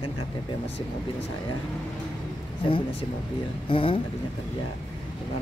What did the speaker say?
Kan KTP sama SIM mobil saya. Saya punya SIM mobil, tadinya kerja. Cuma